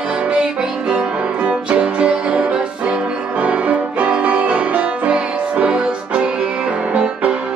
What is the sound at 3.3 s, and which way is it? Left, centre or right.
Music, right.